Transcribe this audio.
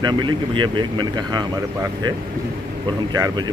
मिली कि भैया बैग, मैंने कहा हाँ हमारे पास है और हम 4 बजे।